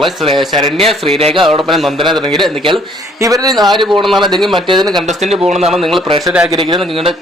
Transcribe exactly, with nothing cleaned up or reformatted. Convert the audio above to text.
ശരണ്യ, ശ്രീരേഖ, അതോടൊപ്പം തന്നെ നന്ദന തുടങ്ങിയത് എന്തൊക്കെയാണ് ഇവരിൽ ആര് പോകണമെന്നാണ് അല്ലെങ്കിൽ മറ്റേതിന് കണ്ടസ്റ്റന്റ് പോകണമെന്നാണ് നിങ്ങൾ പ്രേക്ഷകർ ആഗ്രഹിക്കുന്നത്? നിങ്ങളുടെ.